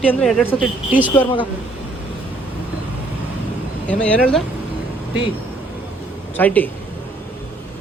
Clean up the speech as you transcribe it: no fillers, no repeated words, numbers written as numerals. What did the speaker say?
ಅಂದರೆ ಎರಡೆರಡು ಸತಿ ಟಿ ಸ್ಕ್ವೇರ್ ಮಗ. ಏನು ಹೇಳ್ದೆ? ಟೀ. ಚಾಯ್ ಟೀ.